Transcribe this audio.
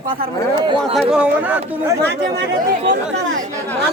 কথা কব না তুমি। মাঝে মাঝে।